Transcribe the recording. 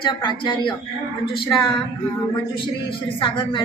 प्राचार्य मंजुश्री क्षीरसागर.